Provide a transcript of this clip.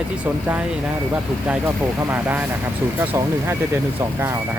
ที่สนใจนะหรือว่าถูกใจก็โทรเข้ามาได้นะครับ 0921577129 นะครับ